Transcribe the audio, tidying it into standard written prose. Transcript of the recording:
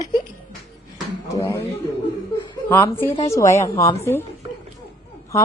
สวย หอมสิ ถ้าสวยอ่ะ หอมสิ